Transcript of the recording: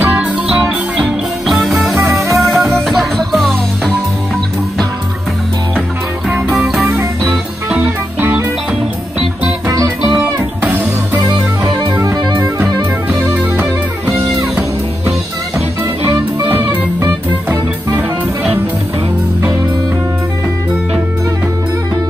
Mr. Jared on the saxophone.